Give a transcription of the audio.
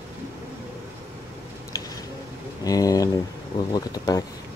And we'll look at the back.